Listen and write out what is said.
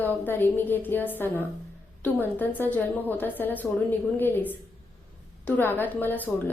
जबाबदारी मी घेतली असताना तू मंथनचा जन्म होताच त्याला सोडून निघून गेलीस. तू रागात मला सोडलं.